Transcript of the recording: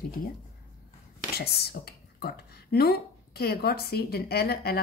Dividerer 60. Okay, godt. Nu kan jeg godt se den aller, aller.